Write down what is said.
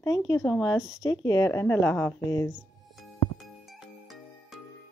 Thank you so much. Take care and Allah Hafiz.